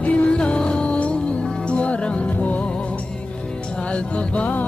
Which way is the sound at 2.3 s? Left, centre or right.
Left.